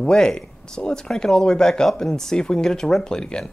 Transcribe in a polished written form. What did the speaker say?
Way. So let's crank it all the way back up and see if we can get it to red plate again.